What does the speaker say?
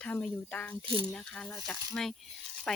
ถ้ามาอยู่ต่างถิ่นนะคะ เราจะไม่ไป